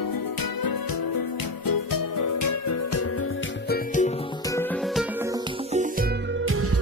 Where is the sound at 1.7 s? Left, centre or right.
Left.